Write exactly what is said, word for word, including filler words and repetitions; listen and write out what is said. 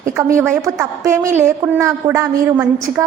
ఇక మీ వైపు తప్పేమీ లేకున్నా కూడా మీరు మంచిగా.